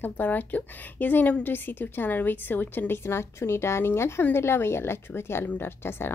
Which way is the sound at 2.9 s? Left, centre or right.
Left.